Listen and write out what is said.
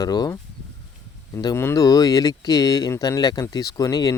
ఇంతకుముందు ఎలిక్కి ఇంతని లెక్కన తీసుకొని.